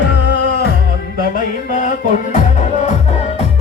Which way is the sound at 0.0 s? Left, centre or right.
Left.